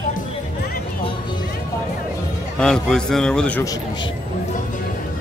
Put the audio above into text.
Ha, polislerin araba da çok şıkmış.